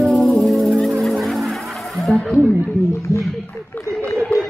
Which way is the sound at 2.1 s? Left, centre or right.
Left.